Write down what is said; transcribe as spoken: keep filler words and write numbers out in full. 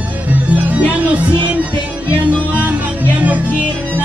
Ya no sienten, ya no aman, ya no quieren.